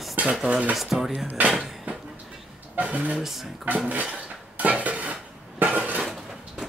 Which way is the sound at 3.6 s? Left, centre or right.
Right.